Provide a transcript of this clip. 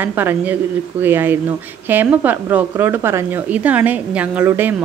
പറഞ്ഞിരിക്കുകയായിരുന്നു. ഹേമ ബ്രോക്കറോട് പറഞ്ഞു, ഇതാണ് ഞങ്ങളുടെ.